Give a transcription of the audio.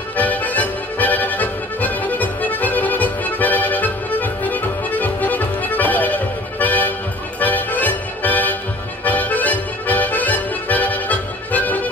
(no speech)